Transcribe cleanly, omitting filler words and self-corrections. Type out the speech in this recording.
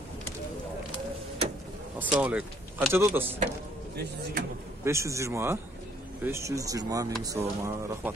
Ассаламу алейкум. Канчада атасыз? 520. 520, а? 520 000 сом, рахмат.